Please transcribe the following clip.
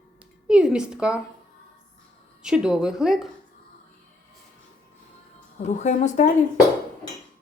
І вмістка. Чудовий глек. Рухаємось далі.